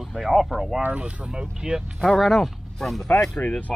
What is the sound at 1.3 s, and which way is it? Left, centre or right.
Speech, centre.